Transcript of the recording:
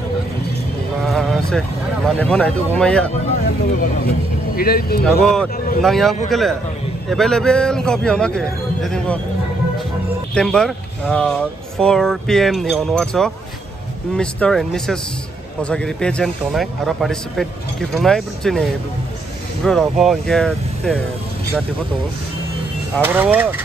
Se, mane pho nai tu bo mai ya. Abo nang ya pho khe le available kau phi ya na khe, je thing pho. September, 4 PM ni onwards o Mister and Missus Hojagiri pageant tongnai, aro participate khe phrungnai chini bru rao pho hing khe te jati pho tong ou. Aboro wo.